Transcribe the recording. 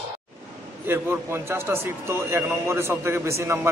এরপর 50টা সিট তো 1 নম্বরে সব থেকে বেশি নাম্বার।